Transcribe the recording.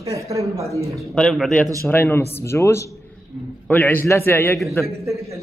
قريب لبعضياتهم. قريب لبعضياتهم، شهرين ونص بجوج. والعجلة حتى هي قدام.